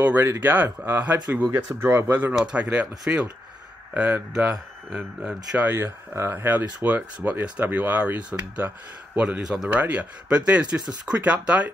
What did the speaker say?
All ready to go. Hopefully we'll get some dry weather and I'll take it out in the field and show you how this works, what the SWR is, and what it is on the radio. But there's just a quick update.